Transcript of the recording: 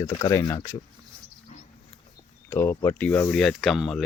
તો કરાવી નાખશું. તો પટ્ટી વાવડી આજ કામમાં લઈ.